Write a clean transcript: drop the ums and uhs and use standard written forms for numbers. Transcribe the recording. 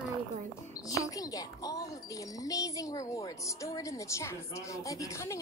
You can get all of the amazing rewards stored in the chest by becoming